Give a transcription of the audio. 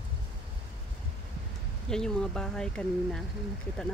Yan yung mga bahay kanina. Nakita.